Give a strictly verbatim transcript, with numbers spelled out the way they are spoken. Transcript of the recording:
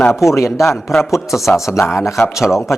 ผู้เรียนด้านพระพุทธศาสนานะครับ ฉลองพระ